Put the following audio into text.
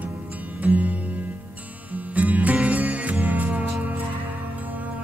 (no speech)